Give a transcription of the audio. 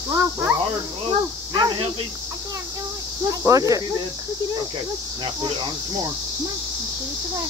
Blow hard, blow. You want to help me? I can't do it. Look. Yes, you did. Look at it. Okay, now put it on some more. Come on, shoot it away.